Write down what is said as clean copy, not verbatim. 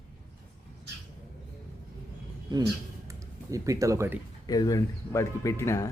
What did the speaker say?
ఈ పిట్టలు ఒకటి వాటికి పెట్టిన.